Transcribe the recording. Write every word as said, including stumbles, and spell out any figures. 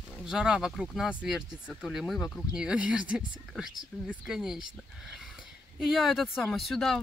Жара вокруг нас вертится, то ли мы вокруг нее вертимся, короче, бесконечно. И я этот самый сюда.